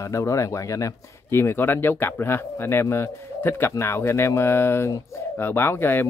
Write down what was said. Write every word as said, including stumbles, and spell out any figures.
Đâu đó đàng hoàng cho anh em. Chim thì có đánh dấu cặp rồi ha. Anh em thích cặp nào thì anh em báo cho em.